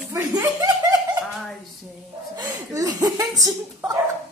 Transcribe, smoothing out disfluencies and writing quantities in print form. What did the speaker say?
Ai, gente. Leite em pó.